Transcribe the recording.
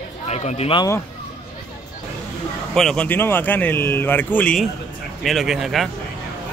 Ahí continuamos. Bueno, continuamos acá en el Barculi. Mirá lo que es acá.